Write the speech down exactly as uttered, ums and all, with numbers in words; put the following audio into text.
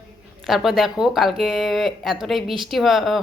তারপর দেখো কালকে এতটাই বৃষ্টি।